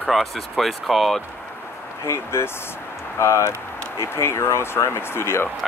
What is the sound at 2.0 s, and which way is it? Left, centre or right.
Speech, left.